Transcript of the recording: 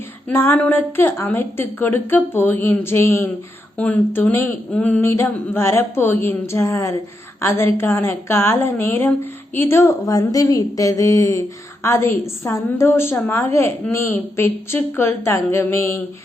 நான் உனக்கு அமைத்து கொடுக்க போகின்றேன். உன் துணை உன்னிடம் வரப்போகின்றார். அதற்கான கால நேரம் இதோ வந்துவிட்டது. அதை சந்தோஷமாக நீ பெற்றுக்கொள் தங்கமே.